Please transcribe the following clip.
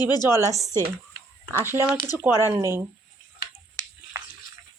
জিভে জল আসছে, আসলে আমার কিছু করার নেই।